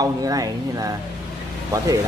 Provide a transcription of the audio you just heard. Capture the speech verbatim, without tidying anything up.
Như thế này như là có thể.